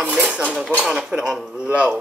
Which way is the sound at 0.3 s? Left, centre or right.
Right.